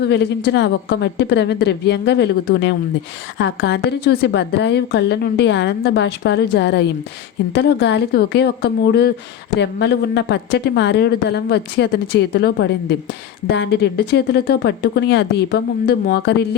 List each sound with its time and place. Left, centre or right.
0.0 s speech: left